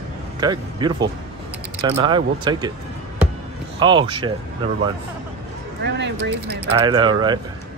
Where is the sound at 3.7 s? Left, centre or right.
Centre.